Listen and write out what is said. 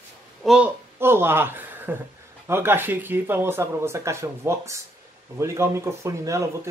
Olá! Eu agachei aqui para mostrar para você a caixa Vox. Eu vou ligar o microfone nela, vou